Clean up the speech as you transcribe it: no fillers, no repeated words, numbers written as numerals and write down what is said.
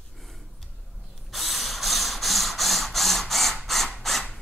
(no speech)